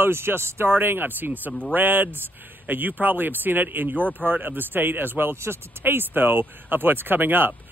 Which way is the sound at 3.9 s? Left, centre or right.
Left.